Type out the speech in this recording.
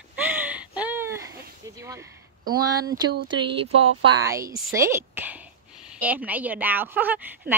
Did you want One, two, three, four, five, six. Em nãy giờ đào. Nãy.